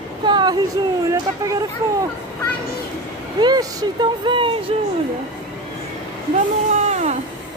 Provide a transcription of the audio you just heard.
Corre, Júlia, tá pegando fogo. Ixi, então vem, Júlia. Vamos lá.